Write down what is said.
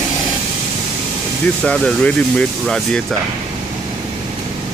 These are the ready-made radiator.